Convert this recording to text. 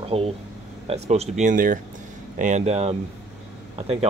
Hole that's supposed to be in there. And I think